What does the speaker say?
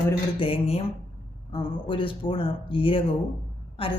ഒരു മുറി തേങ്ങയും ഒരു സ്പൂണ് ജീരകവും അര.